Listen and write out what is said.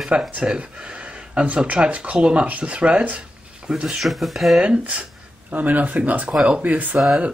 Effective. And so I've tried to colour match the thread with the strip of paint. I mean, I think that's quite obvious there.